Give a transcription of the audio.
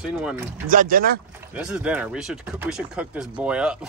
Seen one. Is that dinner? This is dinner. We should cook this boy up.